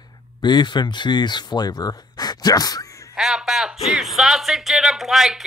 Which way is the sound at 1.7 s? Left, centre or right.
Left.